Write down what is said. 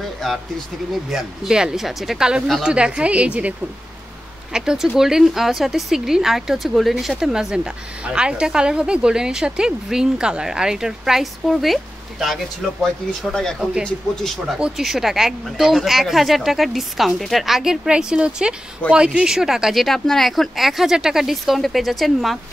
38 থেকে নিয়ে 42। 42 আছে। এটা কালারগুলো একটু দেখাই। এই যে দেখুন, একটা হচ্ছে গোল্ডেন সাথে সি গ্রিন, আর একটা হচ্ছে গোল্ডেনের সাথে ম্যাজেন্টা, আরেকটা কালার হবে গোল্ডেনের সাথে গ্রিন কালার। আর এটার প্রাইস পড়বে, এটা আগে ছিল 3500 টাকা, এখন দিচ্ছি 2500 টাকা। 2500 টাকা, একদম 1000 টাকা ডিসকাউন্ট। এটার আগের প্রাইস ছিল হচ্ছে 3500 টাকা, যেটা আপনারা এখন 1000 টাকা ডিসকাউন্টে পেয়ে যাচ্ছেন মাত্র।